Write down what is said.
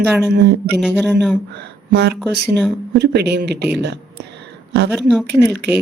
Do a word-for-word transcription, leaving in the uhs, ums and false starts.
എന്താണെന്ന് ദിനകരനോ മാർക്കോസിനോ ഒരു പിടിയും കിട്ടിയില്ല. അവർ നോക്കി നിൽക്കെ.